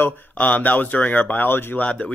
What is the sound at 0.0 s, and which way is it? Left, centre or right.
Speech, left.